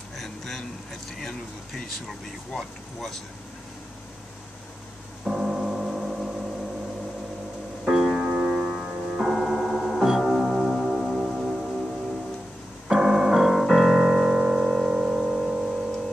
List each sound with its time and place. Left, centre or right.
0.2 s a sound: centre
1.2 s speech: centre
5.2 s music: centre
7.8 s music: centre
8.2 s music: right
9.3 s music: centre
12.8 s keyboard: centre